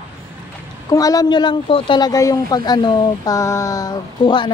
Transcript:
Kung alam nyo lang po talaga yung pagkuha.